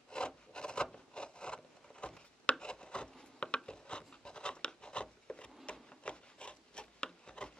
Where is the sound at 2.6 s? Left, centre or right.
Left.